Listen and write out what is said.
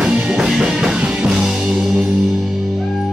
When I'm gone.